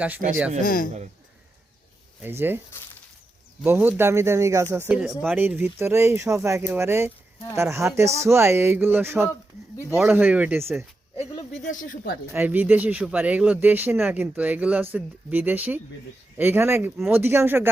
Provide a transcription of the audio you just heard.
Kashmiri apple. এই যে বহুত দামি দামি গাছ আছে বাড়ির ভিতরেই, সব একেবারে তার হাতে ছোঁয়ায় এইগুলো সব বড় হয়ে উঠেছে। এগুলো বিদেশি সুপারি। এই বিদেশি সুপারি, এগুলো দেশি না কিন্তু, এগুলো হচ্ছে বিদেশি। এইখানে অধিকাংশ।